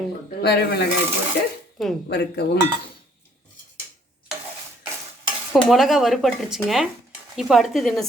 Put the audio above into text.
வரமிளகாய் போட்டு வறுக்கவும். இப்போ மிளகா வறுபட்டுருச்சுங்க. இப்போ அடுத்தது என்ன?